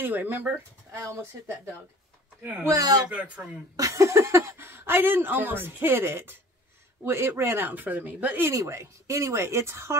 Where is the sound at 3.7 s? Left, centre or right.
Right.